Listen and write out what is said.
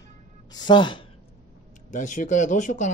さあ、来週からどうしようかな。